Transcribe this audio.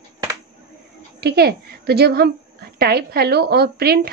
ठीक है, तो जब हम टाइप हेलो और प्रिंट।